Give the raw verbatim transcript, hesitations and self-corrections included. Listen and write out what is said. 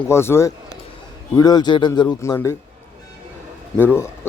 కోసమే వీడియోలు చేయడం జరుగుతుందండి. మీరు.